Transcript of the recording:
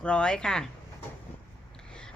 600 ค่ะ